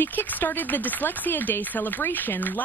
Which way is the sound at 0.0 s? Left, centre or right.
Left.